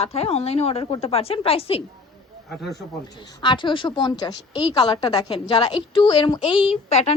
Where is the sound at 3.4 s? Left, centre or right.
Centre.